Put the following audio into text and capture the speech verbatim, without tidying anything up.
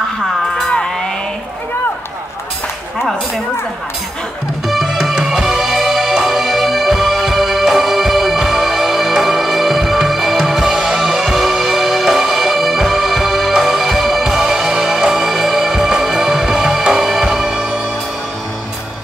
海，还好这边不是海。